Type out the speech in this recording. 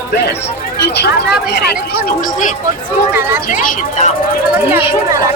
আমরা বেশ অনেকক্ষণ ঘুরু ঘুরু করছি মেলাতে, ভালোই লাগছে মেলাটা।